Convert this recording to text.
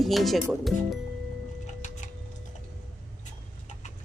হিংসে করবে।